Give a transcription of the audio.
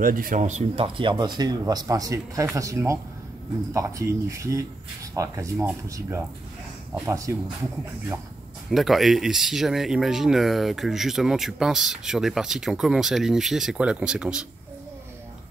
La différence, une partie herbacée va se pincer très facilement, une partie lignifiée sera quasiment impossible à pincer ou beaucoup plus dur. D'accord. Et si jamais, imagine que justement tu pinces sur des parties qui ont commencé à lignifier, c'est quoi la conséquence?